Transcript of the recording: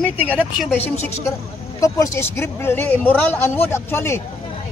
Permitting adoption by same-sex couples is gravely immoral and would actually